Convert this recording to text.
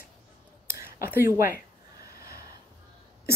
I'll tell you why.